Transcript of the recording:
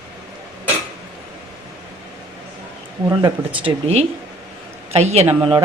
உருண்டை பிடிச்சிட்டு இப்படி கையை நம்மளோட.